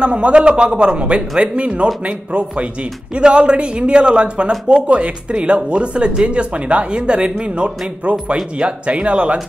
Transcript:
நம்ம முதல்ல பார்க்க போற mobile Redmi Note 9 Pro 5G. இது ஆல்ரெடி இந்தியால லான்ச் பண்ண Poco X3ல ஒரு சில சேஞ்சஸ் பண்ணி தான் இந்த Redmi Note 9 Pro 5G சைனால லான்ச்.